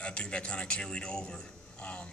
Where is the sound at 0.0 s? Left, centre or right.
Left.